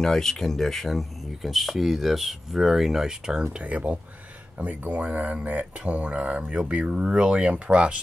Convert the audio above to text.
Nice condition. You can see this very nice turntable. Let me go in on that Tonearm. You'll be really impressed.